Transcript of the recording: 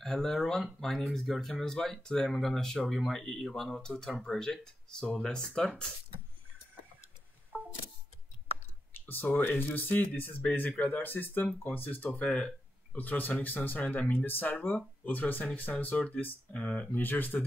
Hello everyone, my name is Görkem Özbay. Today I'm gonna show you my EE102 term project. So let's start. So as you see, this is basic radar system, consists of a ultrasonic sensor and a mini servo. Ultrasonic sensor, this measures the